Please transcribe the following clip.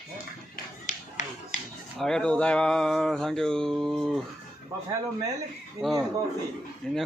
ありがとうございます。Thank you. Buffalo milk, Indian coffee. Indian.